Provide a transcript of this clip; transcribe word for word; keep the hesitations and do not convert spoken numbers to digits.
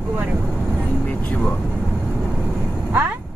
Говорю. Имя чего? А?